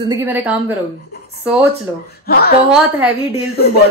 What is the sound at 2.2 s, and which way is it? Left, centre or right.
Speech, left.